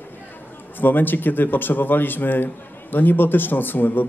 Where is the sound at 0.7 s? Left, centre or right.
Left.